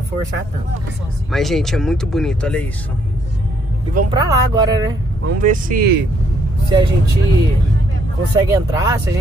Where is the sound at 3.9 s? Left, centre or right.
Right.